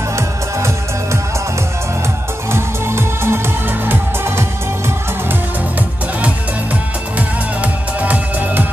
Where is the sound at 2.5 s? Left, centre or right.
Right.